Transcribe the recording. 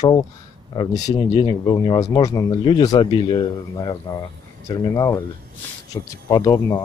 Внесение денег было невозможно. Люди забили, наверное, терминал или что-то типа подобного.